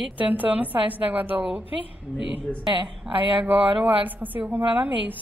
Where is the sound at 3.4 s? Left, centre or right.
Right.